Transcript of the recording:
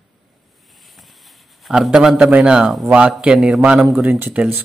అర్థవంతమైన వాక్య నిర్మాణం గురించి తెలుసు.